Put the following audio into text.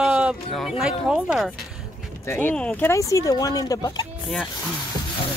No. Nightcrawler. Can I see the one in the bucket? Yeah.